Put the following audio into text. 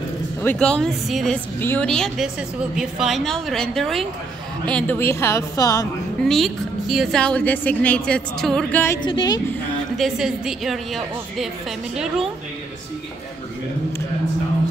We go and see this beauty. This will be final rendering. And we have Nick. He is our designated tour guide today. This is the area of the family room.